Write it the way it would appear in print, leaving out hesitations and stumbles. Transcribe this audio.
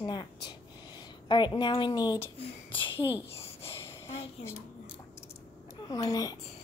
Snout. Alright, now we need teeth. I can. When it.